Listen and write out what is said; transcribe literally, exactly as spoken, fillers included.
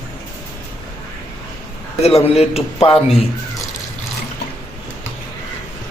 দিলাম একটু পানি।